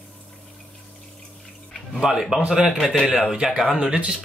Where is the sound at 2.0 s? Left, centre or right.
Centre.